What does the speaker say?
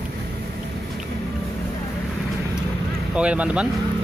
Oke teman-teman.